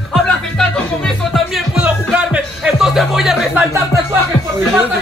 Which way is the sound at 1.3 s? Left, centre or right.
Centre.